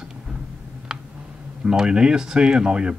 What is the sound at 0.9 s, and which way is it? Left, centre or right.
Tick, centre.